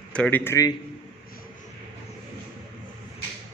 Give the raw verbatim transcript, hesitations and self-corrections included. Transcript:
Thirty-three.